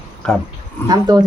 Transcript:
ครับ สามตัว